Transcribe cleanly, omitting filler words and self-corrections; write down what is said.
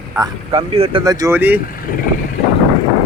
കമ്പി കെട്ടുന്ന ജോലി.